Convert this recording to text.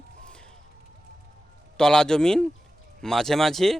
তলা জমিন মাঝে মাঝে।